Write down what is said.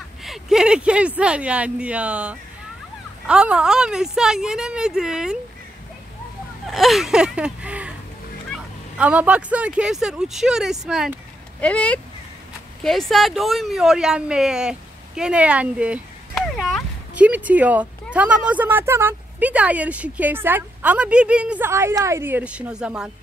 Gene Kevser yendi ya. Ama Ahmet sen yenemedin. Ama baksana Kevser uçuyor resmen. Evet. Kevser doymuyor yenmeye. Gene yendi. Kim itiyor? Tamam o zaman tamam. Bir daha yarışın Kevser. Ama birbirinize ayrı ayrı yarışın o zaman.